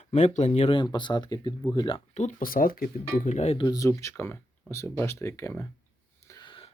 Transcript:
Ми плануємо посадки під бугеля. Тут посадки під бугеля йдуть зубчиками. Ось ви бачите, якими.